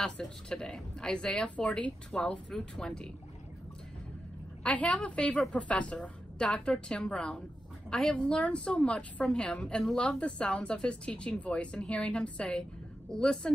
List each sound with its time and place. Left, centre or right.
0.0 s speech: centre
4.6 s a woman's voice: centre
10.2 s speech: centre